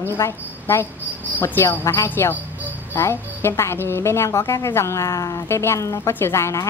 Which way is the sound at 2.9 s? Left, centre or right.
Left.